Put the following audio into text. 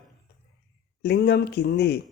లింగం కింది.